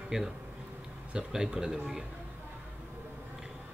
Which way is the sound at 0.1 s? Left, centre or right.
Centre.